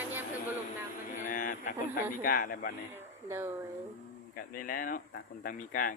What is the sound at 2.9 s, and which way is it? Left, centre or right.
Speech, centre.